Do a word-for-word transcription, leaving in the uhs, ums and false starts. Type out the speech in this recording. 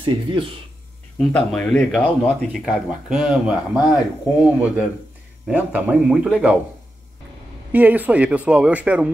Serviço. Um tamanho legal, notem que cabe uma cama, armário, cômoda, né? Um tamanho muito legal. E é isso aí, pessoal. Eu espero